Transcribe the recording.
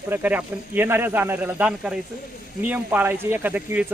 प्रकारे आपण येणाऱ्या जाणाऱ्याला दान करायचं, नियम पाळायचे, एखाद्या केळीचं.